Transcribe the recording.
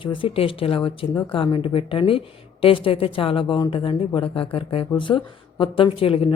చూసి టేస్ట్ ఎలా వచ్చిందో కామెంట్ పెట్టండి. టేస్ట్ అయితే చాలా బాగుంటుందండి బొడకాకరకాయ పులుసు. మొత్తం స్టీల్ గిన్నె.